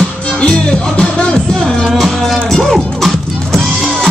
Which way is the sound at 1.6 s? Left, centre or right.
Centre.